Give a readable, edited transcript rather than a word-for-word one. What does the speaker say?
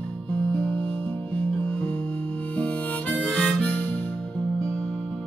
(no speech)